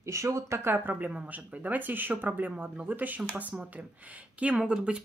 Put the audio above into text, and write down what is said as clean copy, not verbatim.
Еще вот такая проблема может быть. Давайте еще проблему одну вытащим, посмотрим. Какие могут быть